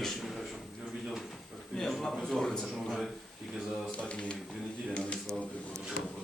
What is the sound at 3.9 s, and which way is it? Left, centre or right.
Speech, left.